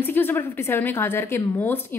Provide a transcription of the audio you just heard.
MCQs number 57 में कहा जा रहा है कि मोस्ट